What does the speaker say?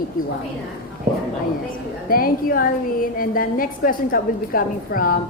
Nikki Wang. Okay na? Okay na. Yes. Thank you, Alwin. And the next question will be coming from